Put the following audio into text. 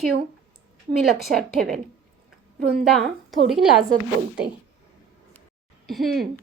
You, मी लक्षात ठेवेल. वृंदा थोडी लाजत बोलते.